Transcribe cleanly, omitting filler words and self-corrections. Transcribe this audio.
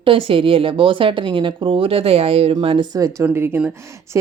ശരിയല്ല. ബോസേട്ടൻ ഇങ്ങനെ ക്രൂരതയായ ഒരു മനസ്സ് വെച്ചുകൊണ്ടിരിക്കുന്നത്.